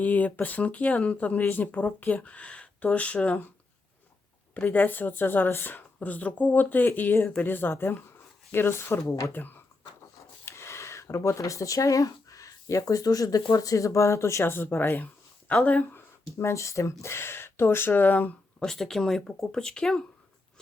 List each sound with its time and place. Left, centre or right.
0.0 s speech: centre
4.5 s speech: centre; by 9.3 s left
9.3 s speech: left
10.4 s speech: left; by 16.0 s centre
16.0 s speech: left
18.6 s speech: centre